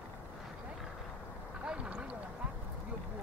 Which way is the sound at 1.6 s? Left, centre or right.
Centre.